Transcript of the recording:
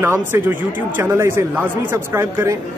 नाम से जो यूट्यूब चैनल है इसे लाजमी सब्सक्राइब करें।